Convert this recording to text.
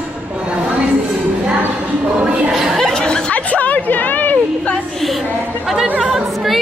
I told you! I don't know how to scream.